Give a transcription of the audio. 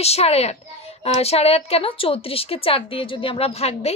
8.5। 8.5 কেন? 34কে 4 দিয়ে যদি আমরা ভাগ দিই।